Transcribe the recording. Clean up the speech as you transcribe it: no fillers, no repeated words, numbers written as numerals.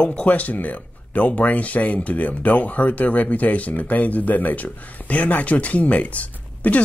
Don't question them. Don't bring shame to them. Don't hurt their reputation and things of that nature. They're not your teammates. They're just